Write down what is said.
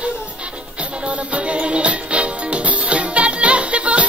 That nasty.